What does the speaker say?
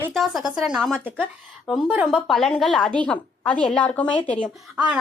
லலிதா சகஸ்ர நாமத்துக்கு ரொம்ப ரொம்ப பலன்கள் அதிகம், அது எல்லாருக்குமே தெரியும். ஆனால்